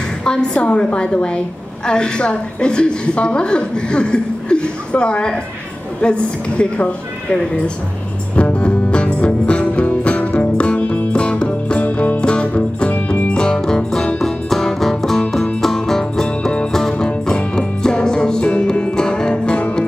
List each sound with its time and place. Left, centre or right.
0.2 s a woman's voice: centre
8.4 s music: left